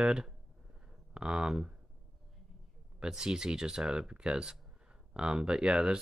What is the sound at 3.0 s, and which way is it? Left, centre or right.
Speech, centre.